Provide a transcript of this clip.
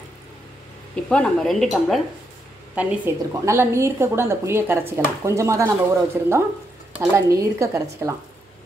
இப்போ நம்ம 2 டம்ளர் தண்ணி சேர்த்துருக்கோம். நல்லா நீர்க்க கூட அந்த புளியை கரைச்சிக்கலாம். கொஞ்சமாக தான் நம்ம ஊற வச்சுருந்தோம். நல்லா நீர்க்க கரைச்சிக்கலாம்.